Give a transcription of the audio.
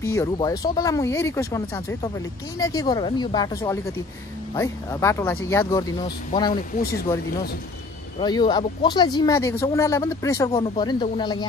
भयो, सबैलाई म यही रिक्वेस्ट गर्न चाहन्छु है, तपाईँहरूले केही न केही गरेर भए पनि यो बाटो चाहिँ अलिकति है बाटोलाई चाहिँ याद गरिदिनुहोस्, बनाउने कोसिस गरिदिनुहोस्। र यो अब कसलाई जिम्मा दिएको छ उनीहरूलाई पनि त प्रेसर गर्नु पऱ्यो नि त, उनीहरूलाई यहाँ।